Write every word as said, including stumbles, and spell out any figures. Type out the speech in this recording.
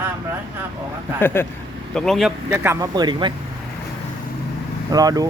ห้ามนะห้ามออกอากาศ ตกลงจะจะกลับมาเปิดอีกไหม รอดู